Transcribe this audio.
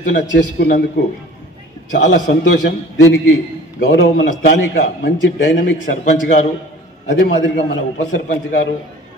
చేసుకున్నందుకు చాలా సంతోషం. దీనికి గౌరవం మన స్థానిక మంచి డైనమిక్ సర్పంచ్ గారు, అదే మాదిరిగా మన ఉప సర్పంచ్ గారు,